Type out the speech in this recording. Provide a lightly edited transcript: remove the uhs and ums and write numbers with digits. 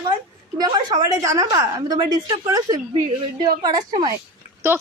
তুমি এখন সবাই জানাবা আমি তোমার ডিস্টার্ব করেছি ভিডিও করার সময়। তো।